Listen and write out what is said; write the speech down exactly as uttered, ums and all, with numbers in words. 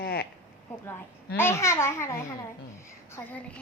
หกร้อยเอ้ยห้าร้อยห้าร้อยห้าร้อย อืม ขอโทษนะคะ